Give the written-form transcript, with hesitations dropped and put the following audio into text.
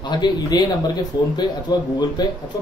ಹಾಗೆ ಇದೇ ನಂಬರ್ಗೆ ಫೋನ್ ಪೇ ಅಥವಾ ಗೂಗಲ್ ಪೇ ಅಥವಾ.